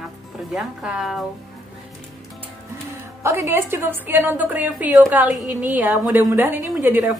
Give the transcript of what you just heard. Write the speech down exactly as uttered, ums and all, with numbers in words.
Terjangkau. Oke guys, cukup sekian untuk review kali ini ya. Mudah-mudahan ini menjadi.